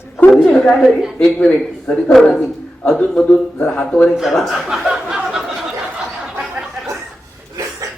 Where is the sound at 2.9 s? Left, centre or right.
Centre.